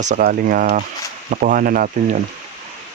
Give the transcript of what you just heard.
Sakaling nakuha na natin yun.